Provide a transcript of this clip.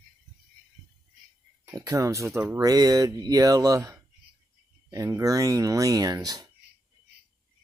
It comes with a red, yellow, and green lens.